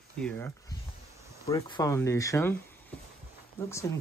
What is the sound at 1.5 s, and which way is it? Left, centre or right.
Speech, centre.